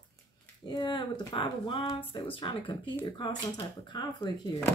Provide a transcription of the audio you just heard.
Yeah, with the Five of Wands, they was trying to compete or cause some type of conflict here.